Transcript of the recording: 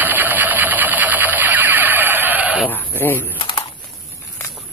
Wah, keren.